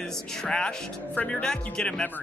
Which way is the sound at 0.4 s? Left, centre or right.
Centre.